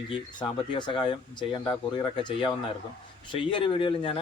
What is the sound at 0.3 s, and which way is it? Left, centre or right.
Speech, centre.